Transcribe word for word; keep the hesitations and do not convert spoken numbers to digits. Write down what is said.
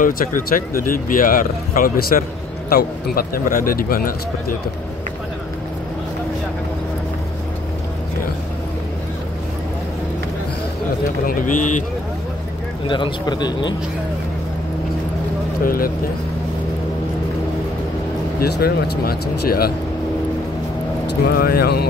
Cek cek, jadi biar kalau beser tahu tempatnya berada di mana seperti itu. Ya. Tempatnya kurang lebih nanti akan seperti ini toiletnya. Jadi sebenarnya macam-macam sih ya. Cuma yang